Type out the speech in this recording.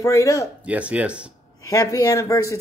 Prayed up. Yes, yes. Happy anniversary.